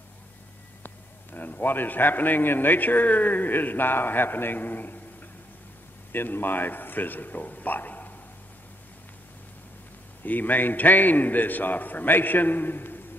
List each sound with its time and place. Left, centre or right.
0.8 s a man's voice: left
6.1 s a man's voice: left
10.2 s a man's voice: left